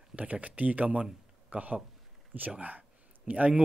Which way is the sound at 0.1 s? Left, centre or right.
Right.